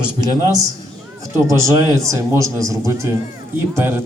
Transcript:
Біля нас. Хто бажає, це можна зробити і перед.